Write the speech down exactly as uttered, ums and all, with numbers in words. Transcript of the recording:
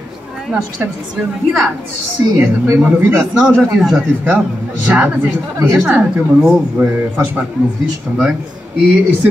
Nós gostamos de receber novidades. Sim, é uma novidade. Não, já tive, já tive cá. Já, mas este mas este é um tema novo, é, faz parte do novo disco também. E, e